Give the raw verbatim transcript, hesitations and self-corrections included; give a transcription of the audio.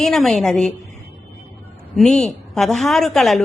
మైనది. నీ పదహారు కళలు.